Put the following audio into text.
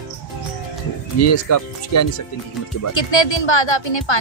ये इसका कुछ कह नहीं सकते इनकी कीमत के बारे। कितने दिन बाद आप इन्हें पानी?